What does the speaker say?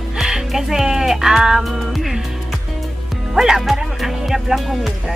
Kasi, wala, parang ang hirap lang kumita.